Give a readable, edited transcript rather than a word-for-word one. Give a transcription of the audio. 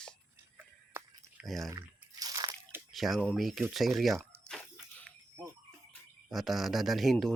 Ayan. Siya ang umiikot sa area. At dadalhin doon.